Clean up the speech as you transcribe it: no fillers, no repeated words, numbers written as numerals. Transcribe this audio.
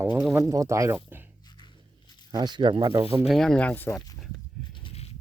มันบ่ตายดอก หาเชือกมัดเอา ผมพยายามย่างสอด